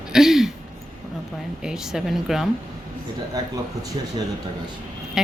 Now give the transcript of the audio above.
15.87 গ্রাম। এটা 1,86,000 টাকা আছে।